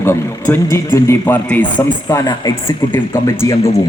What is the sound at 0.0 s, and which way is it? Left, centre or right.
A man's voice, centre.